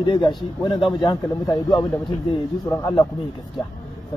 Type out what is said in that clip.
Dai gashi wannan zamu ji hankalin mutane, duk abin da mutum zai yi, ji tsoron Allah kuma ya gaskiya.